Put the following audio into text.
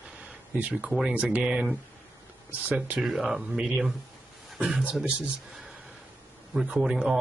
These recordings again set to medium. So this is recording.